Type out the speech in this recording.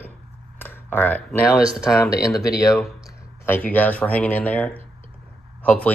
All right, now is the time to end the video. Thank you guys for hanging in there. Hopefully.